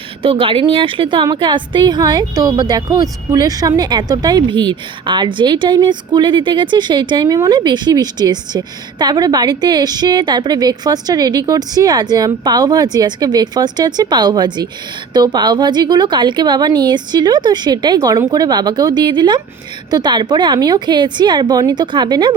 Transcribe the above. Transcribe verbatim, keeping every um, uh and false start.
তো গাড়ি নিয়ে আসলে তো আমাকে আসতেই হয়। তো দেখো স্কুলের সামনে এতটাই ভিড়, আর যেই টাইমে স্কুলে দিতে গেছি সেই টাইমে মনে হয় বেশি বৃষ্টি এসছে। তারপরে বাড়িতে এসে তারপরে ব্রেকফাস্টটা রেডি করছি। আজ পাওভাজি, আজকে ব্রেকফাস্টে আছে পাওভাজি। তো পাওভাজিগুলো কালকে বাবা নিয়ে এসেছিলো, তো সেটাই গরম করে বাবাকেও দিয়ে দিলাম। তো তারপরে আমিও খেয়েছি, আর বনি তো খাবে না।